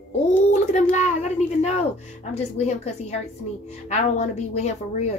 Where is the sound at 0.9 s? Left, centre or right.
Left.